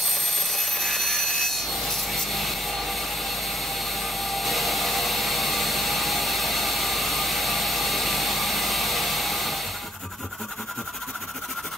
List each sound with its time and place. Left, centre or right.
0.5 s wood: centre
3.9 s jet engine: centre